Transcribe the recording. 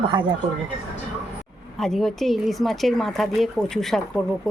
ভাজা করব। আজকে হচ্ছে ইলিশ মাছের মাথা দিয়ে কচু শাক করবো।